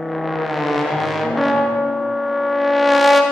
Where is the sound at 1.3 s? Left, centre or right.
Centre.